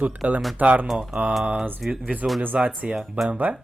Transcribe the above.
Тут елементарно візуалізація BMW.